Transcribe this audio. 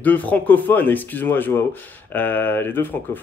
Deux francophones, excuse-moi Joao, les deux francophones.